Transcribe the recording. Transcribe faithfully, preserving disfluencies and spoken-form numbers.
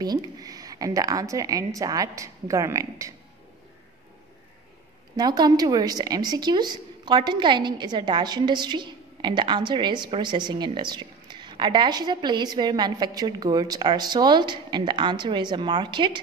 Being, and the answer ends at garment. Now come towards the M C Qs. Cotton ginning is a dash industry, and the answer is processing industry. A dash is a place where manufactured goods are sold, and the answer is a market.